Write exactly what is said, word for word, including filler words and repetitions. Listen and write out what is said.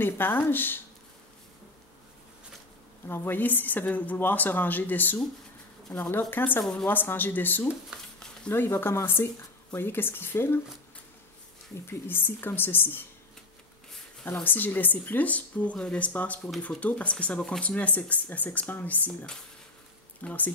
Les pages. Alors, vous voyez ici, ça veut vouloir se ranger dessous. Alors là, quand ça va vouloir se ranger dessous, là, il va commencer. Vous voyez qu'est-ce qu'il fait, là? Et puis ici, comme ceci. Alors ici, j'ai laissé plus pour l'espace pour les photos parce que ça va continuer à s'expandre ici, là. Alors, c'est